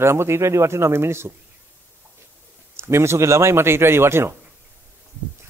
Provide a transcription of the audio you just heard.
නමුත් ඊට වැඩි වටිනවා මේ මිනිස්සු. මේ මිනිස්සුගේ ළමයි මට ඊට වැඩි වටිනවා.